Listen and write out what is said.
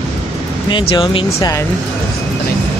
Medyo, minsan.